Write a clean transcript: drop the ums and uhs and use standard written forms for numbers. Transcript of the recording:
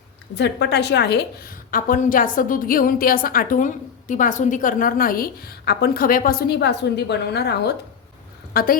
झटपट अशी आहे. आपण जास्त दूध घेऊन ते असं आटवून ती बासुंदी करणार नाही, आपण खव्यापासून ही बासुंदी बनवणार आहोत. आता.